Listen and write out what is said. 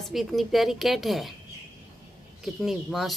भी इतनी प्यारी कैट है, कितनी मासूम।